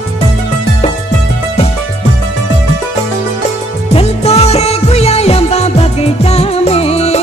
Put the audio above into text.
चल तोरे गुया अम्बा बगीचा में।